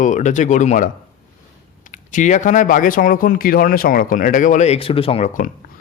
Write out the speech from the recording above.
এটা হচ্ছে গরুমারা। চিড়িয়াখানায় বাঘের সংরক্ষণ কী ধরনের সংরক্ষণ? এটাকে বলে এক্সিটু সংরক্ষণ।